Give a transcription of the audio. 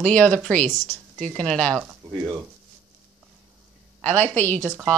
Leo the priest, duking it out. Leo. I like that you just call.